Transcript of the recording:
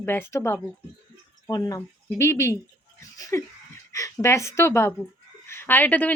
ব্যস্ত বাবু, ওর নাম বিবি, ব্যস্ত বাবু। আর এটা তুমি।